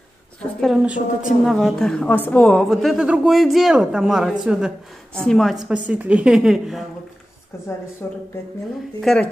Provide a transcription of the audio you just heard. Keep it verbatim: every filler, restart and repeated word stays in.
С той стороны что-то темновато. О, вот это другое дело, Тамара, отсюда снимать посветлее. Да, вот сказали сорок пять минут. И... Короче.